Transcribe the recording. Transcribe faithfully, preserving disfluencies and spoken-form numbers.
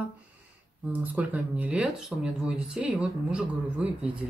сколько мне лет, что у меня двое детей, и вот мужа, говорю, вы видели.